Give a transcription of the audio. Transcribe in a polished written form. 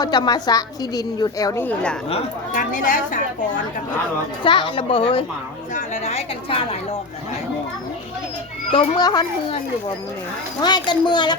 จะมาสะขี้ดินอยู่แถวนี้ล่ะ กันนี่แหละสะก่อนกับ สะละบ่เฮ้ย สะละได้กันชาหลายรอบแล้ว โตเมือฮอดเฮือนอยู่บ่มื้อนี้ ว่ากันเมือแล้ว